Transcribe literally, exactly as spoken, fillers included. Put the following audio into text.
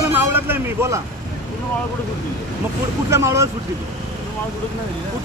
मावळातला आहे मी, बोला. पूर्ण मावळा कुठे सूट दिली? मग कुठल्या मावळाला सूट दिली? पूर्ण मावळा कुठंच नाही दिली ना.